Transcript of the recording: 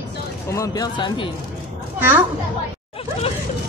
我们不要产品。好。